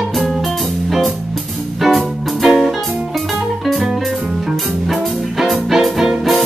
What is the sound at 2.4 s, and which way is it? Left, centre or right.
Music, centre.